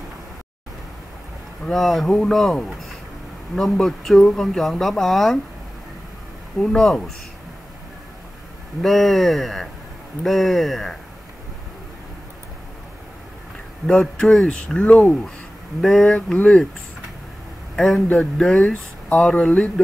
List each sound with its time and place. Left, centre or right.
1.7 s speech: centre
6.6 s speech: centre
8.8 s speech: centre
13.8 s speech: centre
17.7 s a man's voice: centre
18.0 s speech: left